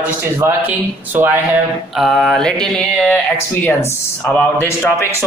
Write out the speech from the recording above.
Is working, so I have little experience about this topic. So.